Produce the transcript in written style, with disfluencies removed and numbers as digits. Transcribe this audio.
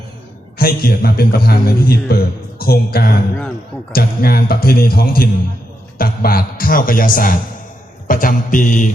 ให้เกียรติมาเป็นประธานในพิธีเปิดโครงการ จัดงานประเพณีท้องถิ่น ตักบาตรข้าวกยาศาสตร์ ประจำปี